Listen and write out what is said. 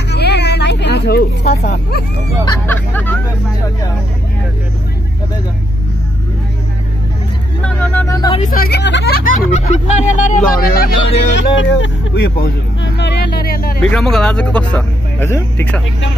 विक्रम आजको कस्तो छ? हजुर ठिक छ।